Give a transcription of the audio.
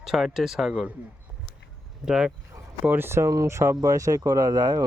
6টি ছাগল। যাক, পরিশ্রম সব বয়সেই করা যায়।